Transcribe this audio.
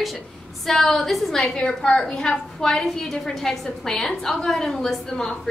So this is my favorite part. We have quite a few different types of plants. I'll go ahead and list them off for